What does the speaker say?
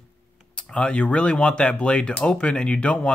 You really want that blade to open, and you don't want